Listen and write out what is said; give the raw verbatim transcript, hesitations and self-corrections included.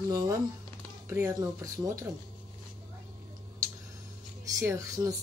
Ну а вам приятного просмотра. Всех с